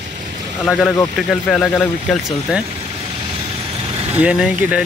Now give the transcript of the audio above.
अलग अलग ऑप्टिकल पे अलग अलग व्हीकल्स चलते हैं, ये नहीं कि।